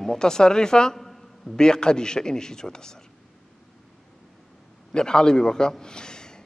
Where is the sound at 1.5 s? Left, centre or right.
Centre.